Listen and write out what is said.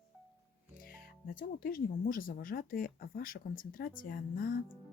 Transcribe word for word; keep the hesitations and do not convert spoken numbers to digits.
На цьому тижні вам може заважати ваша концентрація на